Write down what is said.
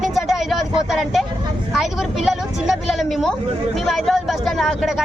నుంచి అంటే హైదరాబాద్కి పోతారంటే ఐదుగురు పిల్లలు, చిన్న పిల్లలు మేము హైదరాబాద్ బస్ స్టాండ్ అక్కడ.